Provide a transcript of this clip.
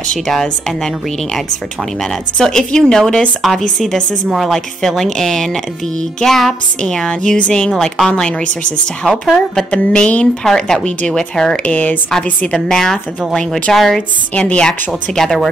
She does, and then reading eggs for 20 minutes. So if you notice, obviously this is more like filling in the gaps and using like online resources to help her. But the main part that we do with her is obviously the math, the language arts, and the actual together work.